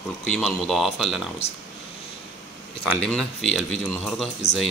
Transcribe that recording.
والقيمة المضاعفة اللي أنا عاوزها. اتعلمنا في الفيديو النهاردة إزاي.